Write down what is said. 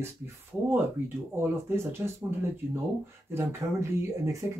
Before we do all of this, I just want to let you know that I'm currently an executive.